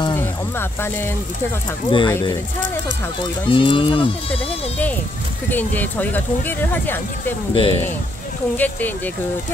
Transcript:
이제 엄마 아빠는 밑에서 자고 아이들은 차 안에서 자고 이런 식으로 차박 텐트를 했는데 그게 이제 저희가 동계를 하지 않기 때문에 동계 때 이제 그.